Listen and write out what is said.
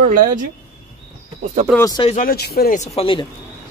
LED. Vou mostrar pra vocês, olha a diferença, família.